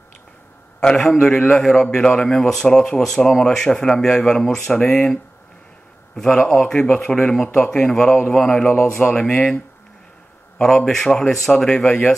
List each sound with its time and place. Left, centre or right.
0.7 s a man's voice: centre
4.7 s speech: centre
6.3 s speech: centre
8.6 s a man's voice: left
9.0 s speech: centre
10.6 s speech: centre